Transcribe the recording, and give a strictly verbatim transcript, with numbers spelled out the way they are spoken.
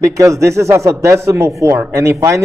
Because this is as a decimal form, and if I